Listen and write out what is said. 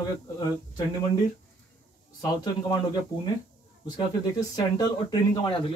हो गया Chandimandir, southern command हो गया पुणे। उसके बाद फिर देखते हैं सेंट्रल और ट्रेनिंग कमांड याद रख।